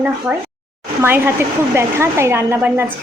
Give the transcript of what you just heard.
হয়। মায়ের হাতে খুব ব্যথা, তাই রান্না বান্না আজকে।